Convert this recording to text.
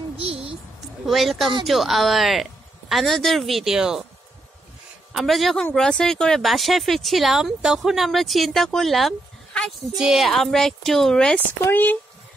Welcome to our another video. আমরা যখন grocery করে বাসায় ফিরছিলাম, তখন আমরা চিন্তা করলাম যে আমরা একটু রেস্ট করি।